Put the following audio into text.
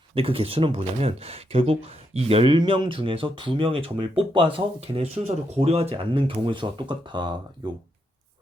근데 그 개수는 뭐냐면 결국 이 10명 중에서 2명의 점을 뽑아서 걔네 순서를 고려하지 않는 경우의 수와 똑같아요.